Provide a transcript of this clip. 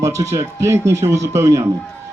Zobaczycie, jak pięknie się uzupełniamy.